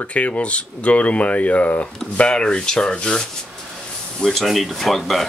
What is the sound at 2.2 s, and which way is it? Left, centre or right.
Rub, left.